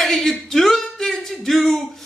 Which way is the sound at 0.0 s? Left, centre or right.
Centre.